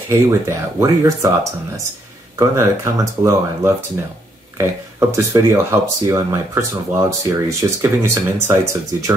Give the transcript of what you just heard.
Okay with that? What are your thoughts on this? Go in the comments below. I'd love to know. Okay, hope this video helps you on my personal vlog series, just giving you some insights of the journey.